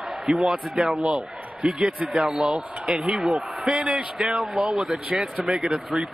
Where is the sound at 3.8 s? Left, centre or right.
Right.